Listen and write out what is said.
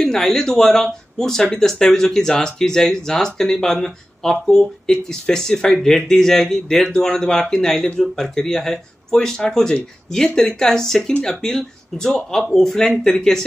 न्यायालय द्वारा उन सभी दस्तावेजों की जांच की जाएगी। जांच करने के बाद में आपको एक स्पेसिफाइड डेट दी जाएगी। डेट द्वारा आपकी न्यायालय जो प्रक्रिया है वो स्टार्ट हो जाएगी। ये तरीका है सेकंड अपील, जो आप ऑफलाइन तरीके से।